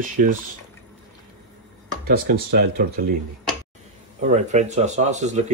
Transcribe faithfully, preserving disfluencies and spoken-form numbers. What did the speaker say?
Delicious Tuscan style tortellini. All right, friends, so our sauce is looking